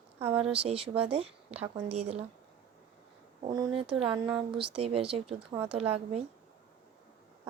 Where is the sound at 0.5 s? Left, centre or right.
Right.